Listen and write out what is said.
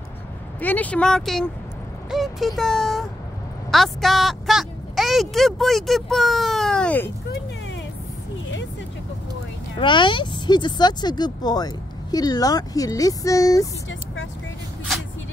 Finish marking. Hey, Tita. Oscar, come. Hey, good boy, good boy. Goodness, he is such a good boy now. Right? He's such a good boy. He listens. He's just frustrated because he